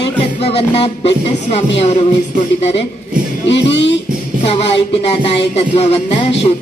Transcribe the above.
ನಾಯಕತ್ವವನ್ನ ಬೆಟ್ಟಸ್ವಾಮಿ ಅವರು ವಹಿಸಿಕೊಂಡಿದ್ದಾರೆ. ಇಡೀ ಕವಾಯತಿನ ನಾಯಕತ್ವವನ್ನ.